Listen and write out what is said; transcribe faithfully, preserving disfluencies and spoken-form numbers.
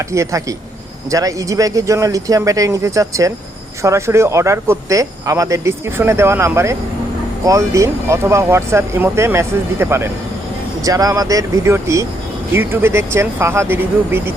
পাঠিয়ে থাকি। যারা ইজি বাইকের জন্য লিথিয়াম ব্যাটারি নিতে চাচ্ছেন, সরাসরি অর্ডার করতে আমাদের ডিসক্রিপশনে দেওয়া নাম্বারে কল দিন অথবা হোয়াটসঅ্যাপ ইমোতে মেসেজ দিতে পারেন। যারা আমাদের ভিডিওটি ইউটিউবে দেখছেন, ফাহাদ রিভিউ বিডি।